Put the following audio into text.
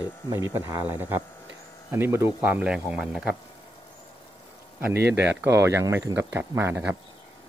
ไม่มีปัญหาอะไรนะครับ อันนี้มาดูความแรงของมันนะครับ อันนี้แดดก็ยังไม่ถึงกับจัดมากนะครับ